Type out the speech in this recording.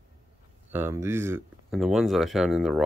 These and the ones that I found in the